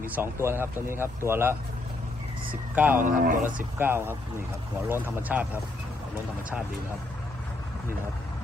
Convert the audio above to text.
มี 2 ตัวนะครับ ตัวนี้ครับตัวละ 19นะครับ ตัวละ 19ครับนี่ครับหัวโล้นธรรมชาติครับหัวโล้นธรรมชาติดีนะครับ นี่นะครับ